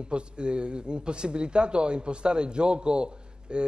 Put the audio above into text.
Impossibilitato a impostare gioco.